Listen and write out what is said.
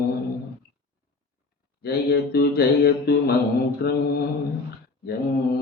జయతు జయతు మంత్రం.